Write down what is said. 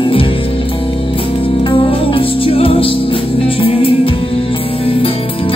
Oh, it's just a dream.